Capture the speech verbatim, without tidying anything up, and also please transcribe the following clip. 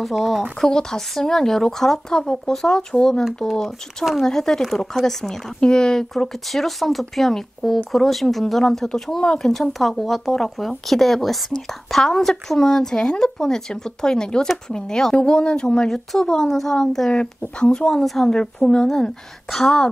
그거 다 쓰면 얘로 갈아타보고서 좋으면 또 추천을 해드리도록 하겠습니다. 이게 그렇게 지루성 두피염 있고 그러신 분들한테도 정말 괜찮다고 하더라고요. 기대해보겠습니다. 다음 제품은 제 핸드폰에 지금 붙어있는 이 제품인데요. 요거는 정말 유튜브 하는 사람들, 뭐 방송하는 사람들 보면은 다